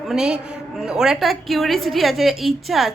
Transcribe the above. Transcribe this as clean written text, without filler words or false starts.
মানে ওর একটা কিউরিয়াসিটি আছে, ইচ্ছা আছে।